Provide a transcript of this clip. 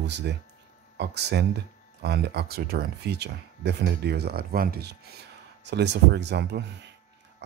Use the Oxsend and the Ox return feature. Definitely there's an advantage. So let's say, for example,